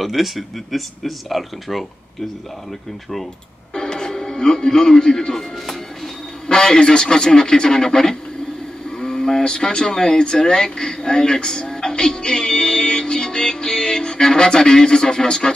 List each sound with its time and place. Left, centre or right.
0.0 s speech: centre
3.7 s music: centre
6.4 s speech: centre